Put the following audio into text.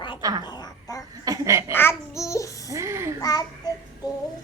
Lagi.